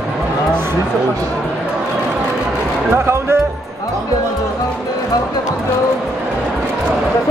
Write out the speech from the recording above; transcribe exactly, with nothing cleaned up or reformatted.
자, 가운데. 가운데 먼저. 가운데, 가운데 먼저.